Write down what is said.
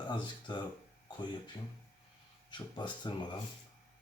Azıcık daha koyu yapayım. Çok bastırmadan.